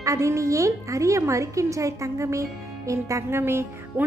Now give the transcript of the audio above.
அதை நீ ஏன் அறிய மறுக்கின்றாய் தங்கமே? என் தங்கமே, உன்